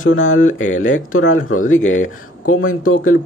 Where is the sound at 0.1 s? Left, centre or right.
Left.